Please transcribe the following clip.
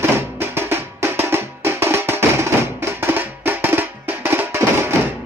(no speech)